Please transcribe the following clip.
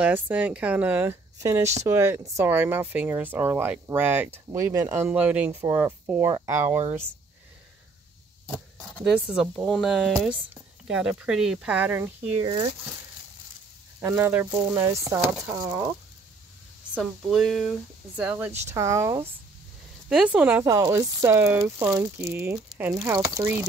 Pearlescent kind of finish to it. Sorry, my fingers are like wrecked. We've been unloading for 4 hours. This is a bullnose. Got a pretty pattern here. Another bullnose style tile. Some blue zellige tiles. This one I thought was so funky and how 3D.